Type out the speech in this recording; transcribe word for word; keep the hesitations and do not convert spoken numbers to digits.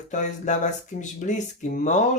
Kto jest dla Was kimś bliskim. Może